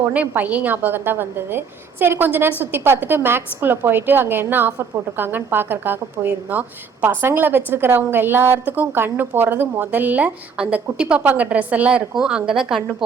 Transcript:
உடனே என் பையன் ஞாபகம் தான் வந்தது. சரி, கொஞ்ச நேரம் சுற்றி பார்த்துட்டு மேக்ஸ்குள்ளே போயிட்டு அங்கே என்ன ஆஃபர் போட்டிருக்காங்கன்னு பார்க்கறக்காக போயிருந்தோம். பசங்களை வச்சிருக்கிறவங்க எல்லாத்துக்கும் கண்ணு போடுறது முதல்ல அந்த குட்டி பாப்பாங்க ட்ரெஸ் எல்லாம் இருக்கும், அங்கே தான் கண்ணு.